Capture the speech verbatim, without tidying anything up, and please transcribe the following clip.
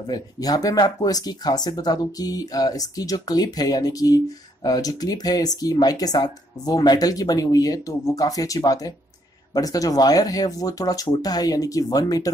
यहाँ पे मैं आपको इसकी खासियत बता दूं कि इसकी जो क्लिप है, यानी कि जो क्लिप है इसकी माइक के साथ, वो मेटल की बनी हुई है, तो वो काफ़ी अच्छी बात है। बट इसका जो वायर है वो थोड़ा छोटा है, यानी कि वन मीटर।